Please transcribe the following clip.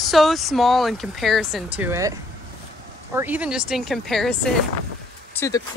So small in comparison to it, or even just in comparison to the